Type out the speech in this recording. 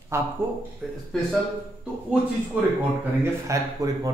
आपको स्पेशल, तो वो चीज को रिकॉर्ड करेंगे, फैक्ट को रिकॉर्ड।